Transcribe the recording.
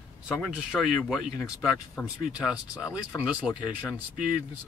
So I'm going to just show you what you can expect from speed tests, at least from this location. Speeds